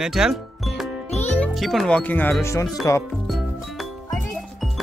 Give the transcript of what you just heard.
I tell? Keep on walking, Aarush. Don't stop.